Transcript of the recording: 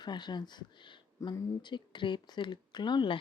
Fashions మంచి crepe సిల్క్లో.